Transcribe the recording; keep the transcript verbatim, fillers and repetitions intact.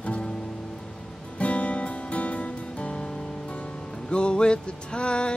And go with the tide.